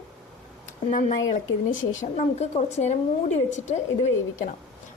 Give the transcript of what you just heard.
നന്നായി ഇളക്കിയതിന് ശേഷം നമുക്ക് കുറച്ച് നേരം മൂടി വെച്ചിട്ട് ഇത് വേവിക്കണം.